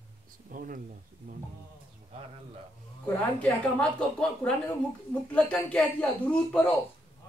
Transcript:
कुरान के अहकामात को कुरान ने मुतलकन कह दिया, दुरूद पढ़ो।